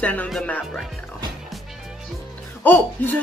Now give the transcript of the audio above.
Of the map right now. Oh, he's right.